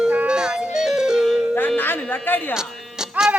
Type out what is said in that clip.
நான் லக்காடியா? அவ.